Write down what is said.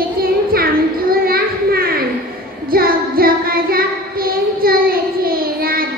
Shamsur Rahman. ঝকঝকাঝক train চলেছে রাত।